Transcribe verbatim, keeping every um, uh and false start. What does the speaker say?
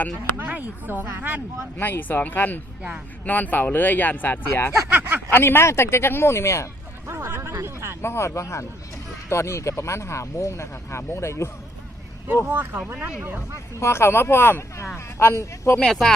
มาอีกสองขั้น มาอีกสองขั้น จ้ะ นอนเฝ้าเลยยานสาดเสีย อันนี้มาจากจากจังโมงนี่แม่ มาหอดมาหัน มาหอดวังหัน ตอนนี้ก็ประมาณหาโมงนะครับหาโมงได้อยู่ เป็นห่อเขามานั่นเดี๋ยว พอเขามาพร้อม จ้ะ อันพวกแม่ซา